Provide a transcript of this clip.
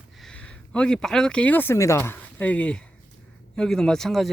여기 빨갛게 익었습니다. 여기도 마찬가지.